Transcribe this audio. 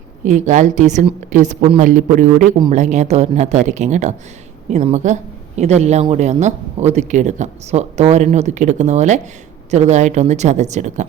ഈ 1/4 ടീസ്പൂൺ മല്ലിപ്പൊടി കൂടി കുമ്പളങ്ങ തോരനകത്ത് അരയ്ക്കും കേട്ടോ. ഇനി നമുക്ക് ഇതെല്ലാം കൂടി ഒന്ന് ഒതുക്കിയെടുക്കാം. തോരൻ ഒതുക്കിയെടുക്കുന്ന പോലെ ചെറുതായിട്ടൊന്ന് ചതച്ചെടുക്കാം.